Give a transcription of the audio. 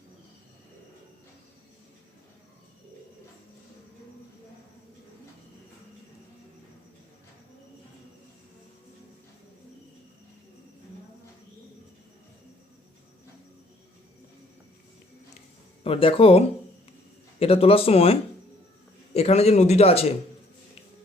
এবার দেখো, এটা তোলার সময় এখানে যে নদীটা আছে।